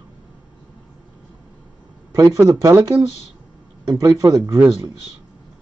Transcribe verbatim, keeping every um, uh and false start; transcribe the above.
Played for the Pelicans and played for the Grizzlies.